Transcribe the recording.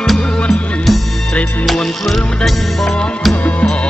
ស្រីស្ងួនធ្វើម្ដេចបងខ។